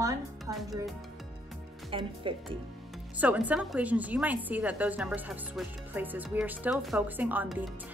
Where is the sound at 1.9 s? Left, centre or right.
Centre.